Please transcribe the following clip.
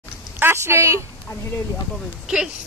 Ashley. And Hiloli are bombers. Kiss.